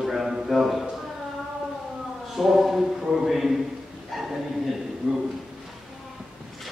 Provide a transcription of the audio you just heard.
Around the belly, softly probing for any hint of movement.